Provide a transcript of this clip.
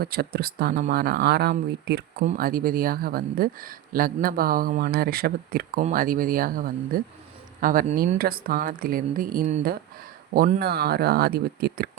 சத்ருஸ்தானமான ஆறாம் வீட்டிற்கும் அதிபதியாக வந்து லக்ன பாவகமான ரிஷபத்திற்கும் அதிபதியாக வந்து அவர் நின்ற ஸ்தானத்திலிருந்து இந்த 1, 6 ஆதிபத்தியத்திற்கும்.